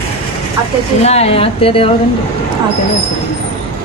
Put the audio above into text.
नाही, आत्या देवावर. आत्या.